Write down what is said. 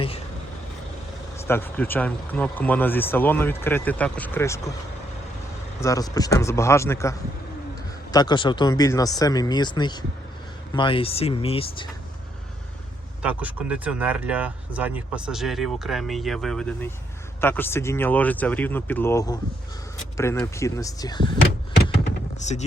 Ось так, включаємо кнопку, можна зі салону відкрити також кришку. Зараз почнемо з багажника. Також автомобіль у нас семимісний, має 7 місць. Також кондиціонер для задніх пасажирів окремий є виведений. Також сидіння ложиться в рівну підлогу при необхідності.